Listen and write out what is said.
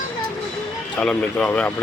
ચાલો મિત્રો, હવે આપણે.